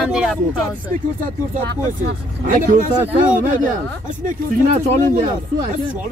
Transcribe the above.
Deyapti hozir. Ko'rsatib qo'ysangiz. Ha, ko'rsatsam nima deyapsiz? Ha, shunday. Signal chaling deyapsiz, aka.